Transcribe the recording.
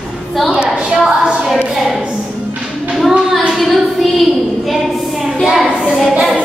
So, Yeah, show us your dance. No, I cannot sing. Dance. Dance. Dance.